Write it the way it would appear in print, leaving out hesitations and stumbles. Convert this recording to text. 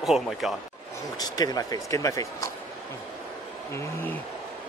Oh my god. Oh, just get in my face, get in my face.